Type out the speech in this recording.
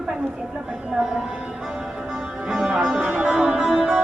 రూపాయలు నీ చేతిలో పెడుతున్నాను. నిన్ను.